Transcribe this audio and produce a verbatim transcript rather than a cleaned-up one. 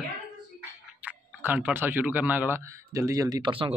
अखंड पाठ साहब शुरू करना अगला, जल्दी जल्दी परसों।